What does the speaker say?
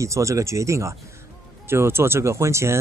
做这个决定啊，就做这个婚前。